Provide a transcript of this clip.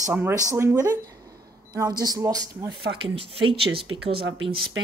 I'm wrestling with it, and I've just lost my fucking features because I've been